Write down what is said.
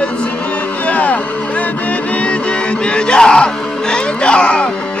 Меня! Меня! Меня!